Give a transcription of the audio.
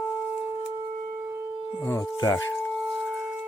От так.